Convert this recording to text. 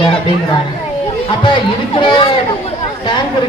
அப்படிங்கிறாங்க. அப்ப இருக்கிற டேங்க்.